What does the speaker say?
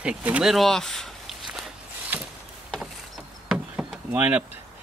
Take the lid off, line up